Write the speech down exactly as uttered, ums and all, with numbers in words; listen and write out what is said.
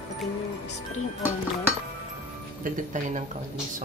Ito yung spring onion. Dagdag tayo ng kaunting salt.